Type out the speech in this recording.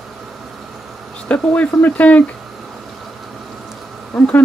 Step away from the tank. I'm kind